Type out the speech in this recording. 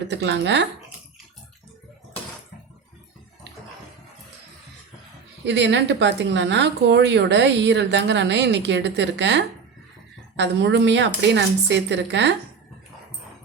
எடுத்துக்கலாங்க. இது என்னன்ட்டு பார்த்தீங்களான்னா கோழியோட ஈரல் தாங்க நான் இன்றைக்கி எடுத்திருக்கேன். அது முழுமையாக அப்படியே நான் சேர்த்துருக்கேன்.